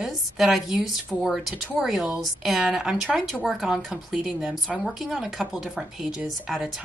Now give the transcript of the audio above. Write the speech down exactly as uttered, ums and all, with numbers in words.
That I've used for tutorials, and I'm trying to work on completing them. So I'm working on a couple different pages at a time.